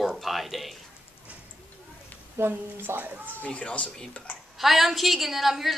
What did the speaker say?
Pi Day. 1 5. You can also eat pie. Hi, I'm Keegan, and I'm here.